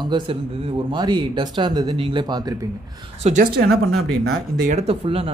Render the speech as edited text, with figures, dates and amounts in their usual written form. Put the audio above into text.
Fungus இருந்தது, ஒரு மாதிரி டஸ்ட்டாக இருந்தது, நீங்களே பார்த்துருப்பீங்க. ஸோ ஜஸ்ட் என்ன பண்ணேன் அப்படின்னா இந்த இடத்த ஃபுல்லாக